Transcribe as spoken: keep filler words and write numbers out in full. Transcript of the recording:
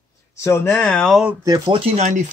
So now they're fourteen ninety-five.